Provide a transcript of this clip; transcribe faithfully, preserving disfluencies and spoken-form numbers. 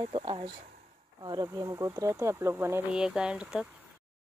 तो आज और अभी हम गूँथ रहे थे, आप लोग बने रहिएगा एंड तक।